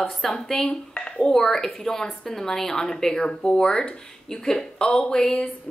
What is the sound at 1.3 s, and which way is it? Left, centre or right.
Speech, centre.